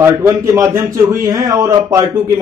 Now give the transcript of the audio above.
Part 1 के माध्यम से हुई हैं और अब पार्ट 2 के।